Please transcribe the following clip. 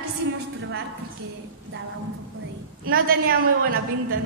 Quisimos probar porque daba un poco de... No tenía muy buena pinta.